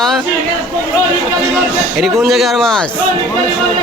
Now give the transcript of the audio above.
এটি কোন জায়গার মাছ?